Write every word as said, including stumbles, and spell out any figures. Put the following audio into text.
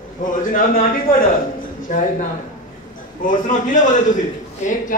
ہور جناب، ناں کی تہاڈا؟ شاہد نام۔ ہور سناؤ، کی لوو گے تسیں؟ ایک۔